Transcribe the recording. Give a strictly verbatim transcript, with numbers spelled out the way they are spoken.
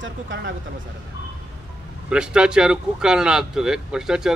ಕಾರಣ ಆಗುತ್ತಲ್ವ ಸರ್ ಅದು? ಭ್ರಷ್ಟಾಚಾರಕ್ಕೂ ಕಾರಣ ಆಗ್ತದೆ. ಭ್ರಷ್ಟಾಚಾರ.